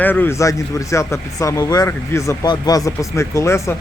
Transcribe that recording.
Задні дверцята під самий верх, два запасних колеса.